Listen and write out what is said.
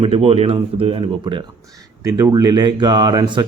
പോലെയാണ് നമുക്കിത് അനുഭവപ്പെടുക. ഇതിന്റെ ഉള്ളിലെ ഗാർഡൻസ്.